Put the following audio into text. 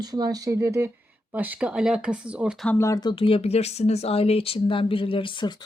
Konuşulan şeyleri başka alakasız ortamlarda duyabilirsiniz. Aile içinden birileri sır